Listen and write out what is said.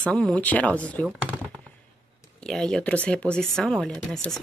São muito cheirosos, viu? E aí eu trouxe reposição, olha, nessas.